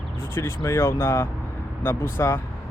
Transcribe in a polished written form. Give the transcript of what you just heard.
Wrzuciliśmy ją na busa.